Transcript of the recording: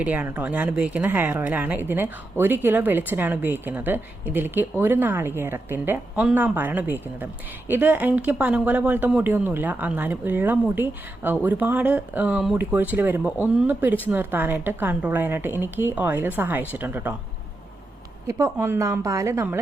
ആണ് കേട്ടോ. ഞാൻ ഉപയോഗിക്കുന്ന ഹെയർ ഓയിലാണ്. ഇതിന് 1 കിലോ വെളിച്ചെണ്ണയാണ് ഉപയോഗിക്കുന്നത്. ഇതിലേക്ക് ഒരു നാളികേരത്തിന്റെ ഒന്നാം പാലാണ് ഉപയോഗിക്കുന്നത്. ഇത് എനിക്ക് പനങ്കൊല പോലത്തെ മുടിയൊന്നുമില്ല, എന്നാലും ഉള്ള മുടി ഒരുപാട് മുടിക്കൊഴിച്ചിൽ വരുമ്പോൾ ഒന്ന് പിടിച്ചു നിർത്താനായിട്ട്, കൺട്രോൾ ചെയ്യാനായിട്ട് എനിക്ക് ഈ ഓയിൽ സഹായിച്ചിട്ടുണ്ട് കേട്ടോ. ഇപ്പോൾ ഒന്നാം പാല് നമ്മൾ